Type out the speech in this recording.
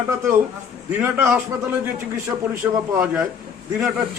দিনহাটা হাসপাতালে যে চিকিৎসা পরিষেবা পাওয়া যায়, দিনহাটা।